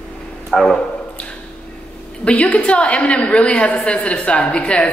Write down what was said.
I don't know. But you can tell Eminem really has a sensitive side because